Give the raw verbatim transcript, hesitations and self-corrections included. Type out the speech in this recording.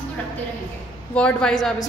रखते रहेंगे। Ward wise आप।